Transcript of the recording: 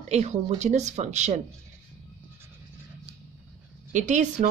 A homogeneous function. It is